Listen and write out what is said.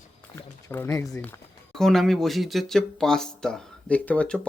চলো নেক্সট দিন। এখন আমি বসিয়েছি হচ্ছে পাস্তা, দেখতে পাচ্ছ।